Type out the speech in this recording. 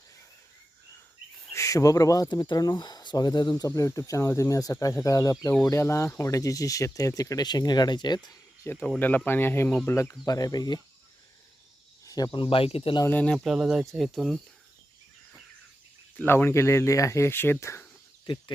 शुभप्रभात मित्रांनो, स्वागत आहे तुमचं आपल्या यूट्यूब चॅनलवरती. मी आज सकाळी सकाळी आलो आपल्या ओढ्याला. ओढ्याची जी शेती आहे तिकडे शेंगे काढायचे आहेत. शेत ओढ्याला पाणी आहे मुबलक बऱ्यापैकी. हे आपण बाईक इथे लावल्याने आपल्याला जायचं आहे. इथून लावण केलेली आहे शेत तिथे.